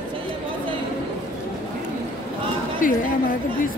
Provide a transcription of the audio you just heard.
तो है हमारा तो 20।